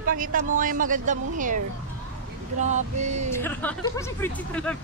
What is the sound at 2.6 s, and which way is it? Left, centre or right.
Speech, right.